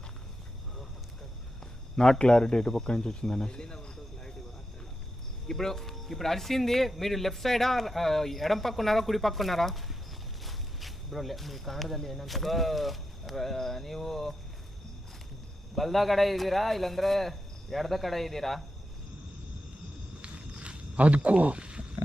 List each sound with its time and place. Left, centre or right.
2.0 s speech: centre
5.5 s speech: centre
15.7 s speech: centre
20.2 s a sound: right